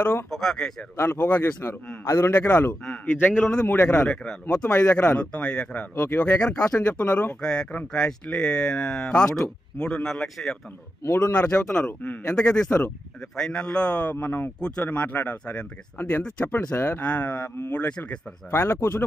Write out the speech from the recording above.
పొగాకు వేశారు. దాంట్లో పొగాకు వేస్తున్నారు. అది 2 ఎకరాలు. ఈ జంగిల్ ఉన్నది 3 ఎకరాలు. మొత్తం 5 ఎకరాలు. మొత్తం 5 ఎకరాలు. ఓకే, ఒక ఎకరం కాస్ట్ ఏం చెప్తున్నారు? ఒక ఎకరం కాస్ట్లీ 3.5 లక్షలు చెప్తున్నారు. 3.5 చెప్తున్నారు. ఎంతకైతే ఇస్తారు? అదే ఫైనల్లో మనం కూర్చొని మాట్లాడాలి సార్. ఎంతకి ఇస్తారు అంటే ఎంత చెప్పండి సార్. 3 లక్షలకి ఇస్తారు సార్. ఫైనల్ కూర్చుంటే.